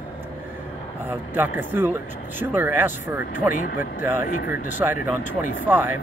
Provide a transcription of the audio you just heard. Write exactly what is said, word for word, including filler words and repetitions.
Uh, Doctor Thule, Schiller asked for twenty, but uh, Eaker decided on twenty-five.